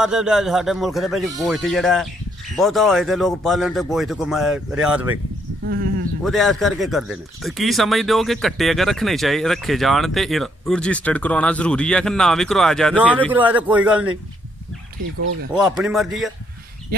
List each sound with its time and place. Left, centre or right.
0.0 s speech: centre
6.2 s speech: centre
15.5 s speech: centre